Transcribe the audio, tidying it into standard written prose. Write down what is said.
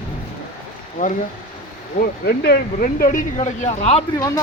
பாருங்க, ரெண்டு அடிக்கு கிடைக்கும். ராத்திரி வந்தா.